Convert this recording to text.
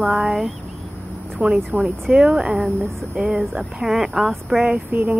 July 2022, and this is a parent osprey feeding.